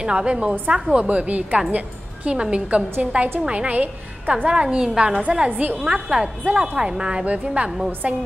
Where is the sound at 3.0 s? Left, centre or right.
Right.